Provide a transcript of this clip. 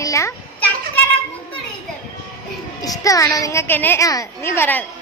ഇല്ല. ഇഷ്ടമാണോ നിങ്ങൾക്ക് എന്നെ? ആ, നീ പറ.